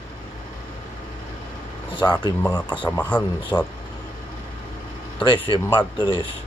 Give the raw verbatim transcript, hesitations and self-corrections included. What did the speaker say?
Sa aking mga kasamahan sa Trece Martires.